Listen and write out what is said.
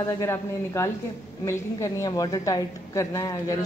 अगर आपने निकाल के मिल्किंग करनी है, वाटर टाइट करना है अगर।